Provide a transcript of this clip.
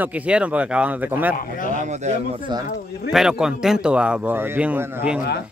Lo que hicieron porque acabamos de comer. Acabamos de almorzar. Pero contento, va, bien, bien.